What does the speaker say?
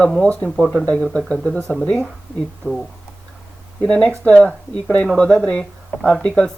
Most important ಆಗಿರ್ತಕ್ಕಂಥದ್ದು summary ಇತ್ತು. ಇನ್ನು ನೆಕ್ಸ್ಟ್ ಈ ಕಡೆ ನೋಡೋದಾದರೆ ಆರ್ಟಿಕಲ್ಸ್.